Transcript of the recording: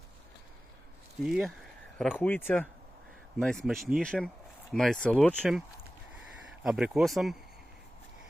І рахується найсмачнішим, найсолодшим абрикосом.